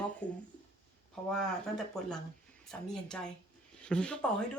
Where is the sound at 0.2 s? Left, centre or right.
Centre.